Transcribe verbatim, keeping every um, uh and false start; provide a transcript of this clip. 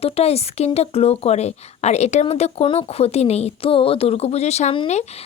এতটা স্কিনটা গ্লো করে, আর এটার মধ্যে কোনো ক্ষতি নেই। তো দুর্গাপুজোর সামনে।